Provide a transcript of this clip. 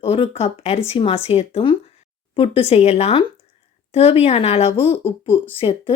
1 cup அரிசி மா சேர்த்தும் புட்டு செய்யலாம். தேவையான அளவு உப்பு சேர்த்து.